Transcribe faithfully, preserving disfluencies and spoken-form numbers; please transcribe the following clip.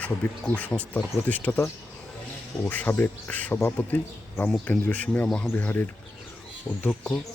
ভিক্ষু সংস্থার প্রতিষ্ঠাতা ও সাবেক সভাপতি, রামু কেন্দ্রীয় সীমা মহাবিহারের অধ্যক্ষ।